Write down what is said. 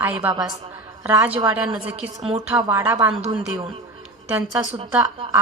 आईबाबास राजवाड्यानजीकच मोठा वाडा बांधून देऊन त्यांचासुद्धा.